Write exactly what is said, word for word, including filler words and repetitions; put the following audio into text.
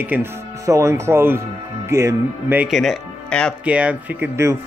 Making sewing clothes and making Afghans. She could do.